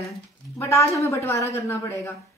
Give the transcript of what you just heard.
But आज हमें बंटवारा करना पड़ेगा।